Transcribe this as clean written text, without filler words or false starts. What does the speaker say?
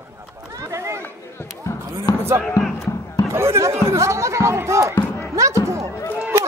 Καλό είναι, Μετζά. Καλό είναι, Να το, Τεό. Να το, Τεό.